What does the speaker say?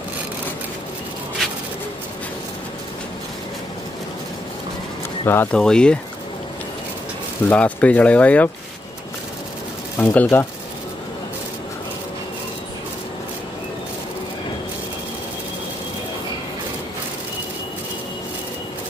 रात हो गई है, लास्ट पे चढ़ेगा ये अब अंकल का।